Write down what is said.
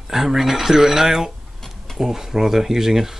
Hammering it through a nail, or rather using a